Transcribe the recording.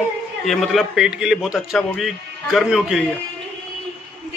ये मतलब पेट के लिए बहुत अच्छा, वो भी गर्मियों के लिए।